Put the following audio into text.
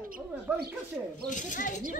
بای کشه، بای کشه.